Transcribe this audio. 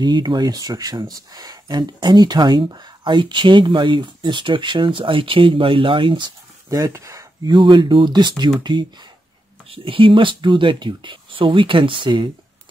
Read my instructions, and anytime I change my instructions, I change my lines that you will do this duty, he must do that duty. So we can say